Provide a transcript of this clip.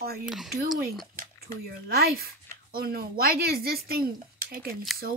Are you doing to your life? Oh no, why is this thing taking so